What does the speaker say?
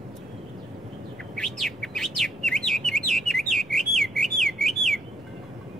(no speech)